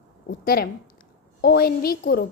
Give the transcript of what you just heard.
ഉത്തരം ONV Kurup.